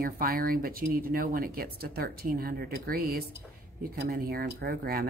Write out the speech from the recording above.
You're firing, but you need to know when it gets to 1300 degrees. You come in here and program.